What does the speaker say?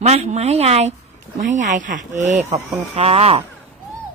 มาให้ยาย มาให้ยายค่ะ เอขอบคุณค่ะ